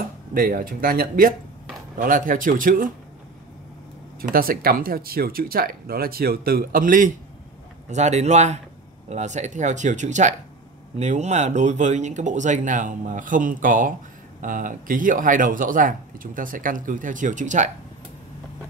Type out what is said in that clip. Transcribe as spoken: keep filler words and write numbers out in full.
Để chúng ta nhận biết, đó là theo chiều chữ. Chúng ta sẽ cắm theo chiều chữ chạy, đó là chiều từ âm ly ra đến loa là sẽ theo chiều chữ chạy. Nếu mà đối với những cái bộ dây nào mà không có à, ký hiệu hai đầu rõ ràng thì chúng ta sẽ căn cứ theo chiều chữ chạy.